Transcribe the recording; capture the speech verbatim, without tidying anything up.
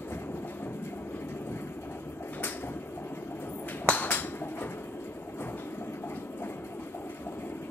(no speech)